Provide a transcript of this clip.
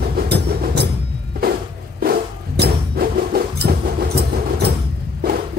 (no speech)